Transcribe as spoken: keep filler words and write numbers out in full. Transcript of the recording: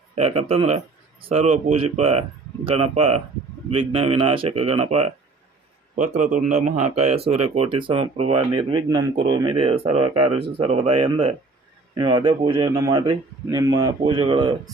ಯಾಕಂತಂದ್ರೆ ಸರ್ವ ಪೂಜಿಪ ಗಣಪ, ವಿಘ್ನ ವಿನಾಶಕ ಗಣಪ, ವಕ್ರತುಂಡ ಮಹಾಕಾಯ ಸೂರ್ಯಕೋಟಿ ಸಮಪ್ರಭಾ ನಿರ್ವಿಘ್ನಂ ಕುರು ಮೇ ದೇವ ಸರ್ವ ಕಾರ್ಯೇಷು ಸರ್ವದಾ ಎಂದು ನೀವು ಯಾವುದೇ ಪೂಜೆಯನ್ನು ಮಾಡಿರಿ, ನಿಮ್ಮ ಪೂಜೆಗಳು.